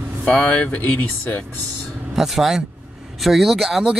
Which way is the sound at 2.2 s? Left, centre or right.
Centre.